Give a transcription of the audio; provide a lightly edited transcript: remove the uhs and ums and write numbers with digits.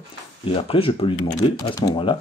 Et après, je peux lui demander à ce moment-là.